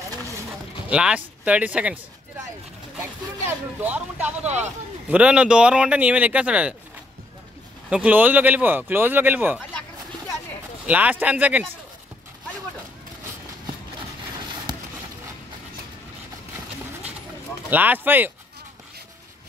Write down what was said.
Last 30 seconds. గురువు నువ్వు దూరం ఉంటే నీ మీద ఎక్కేస్తాడు. నువ్వు క్లోజ్లోకి వెళ్ళిపో, క్లోజ్లోకి వెళ్ళిపో. Last 10 seconds. Last 5.